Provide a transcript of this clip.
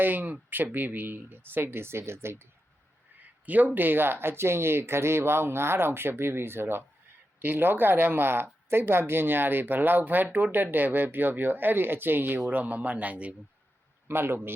န်းဖြစ်ပြီးပြီတဲ့။စိတ်တွေစေတသိက်တွေရုပ်တွေကအကြိမ်ရေကုဋေပေါင်း9000ဖြစ်ပြီးပြီဆိုတော့ဒီလောကထဲမှာသိပ္ပံပညာတွေဘလောက်ပဲတိုးတက်တယ်ပဲပြောပြောအဲ့ဒီအကြိမ်ရေကိုတော့မမှတ်နိုင်သေးဘူး။မှတ်လို့မ